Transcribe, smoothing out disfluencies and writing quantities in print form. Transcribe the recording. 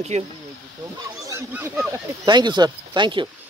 Thank you. Thank you sir, thank you.